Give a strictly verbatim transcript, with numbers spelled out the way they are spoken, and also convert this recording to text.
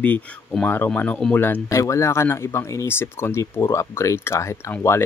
B, umaraw man o umulan, ay wala ka ng ibang inisip kundi puro upgrade kahit ang wallet.